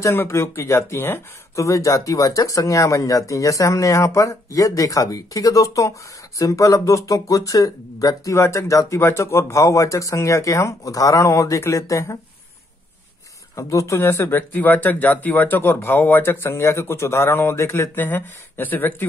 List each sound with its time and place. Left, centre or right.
0.1 s speech: left
1.5 s speech: left
8.4 s speech: left
13.6 s speech: left
17.9 s speech: left